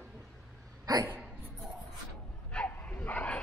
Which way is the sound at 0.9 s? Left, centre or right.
Right.